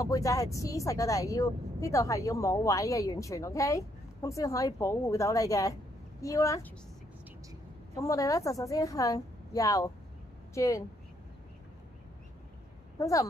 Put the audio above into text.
背脊係黐實個地腰，呢度係要冇位嘅，完全 OK，咁先可以保護到你嘅腰啦。咁我哋咧就首先向右轉，咁就唔